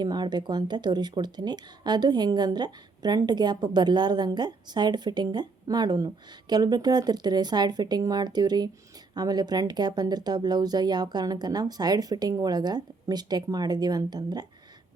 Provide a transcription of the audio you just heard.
ಮಾಡಬೇಕು ಅಂತ ತೋರಿಸ್ಕೊಡ್ತೀನಿ. ಅದು ಹೆಂಗಂದ್ರೆ ಫ್ರಂಟ್ ಗ್ಯಾಪ್ ಬರ್ಲಾರ್ದಂಗೆ ಸೈಡ್ ಫಿಟ್ಟಿಂಗ ಮಾಡೋನು. ಕೆಲವೊಬ್ರು ಕೇಳ್ತಿರ್ತೀರಿ, ಸೈಡ್ ಫಿಟ್ಟಿಂಗ್ ಮಾಡ್ತೀವಿ ರೀ, ಆಮೇಲೆ ಫ್ರಂಟ್ ಗ್ಯಾಪ್ ಬಂದಿರ್ತಾವೆ ಬ್ಲೌಸ, ಯಾವ ಕಾರಣಕ್ಕೆ ನಾವು ಸೈಡ್ ಫಿಟ್ಟಿಂಗ್ ಒಳಗೆ ಮಿಸ್ಟೇಕ್ ಮಾಡಿದೀವಿ ಅಂತಂದ್ರೆ.